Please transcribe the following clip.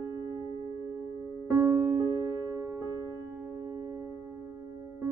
(no speech)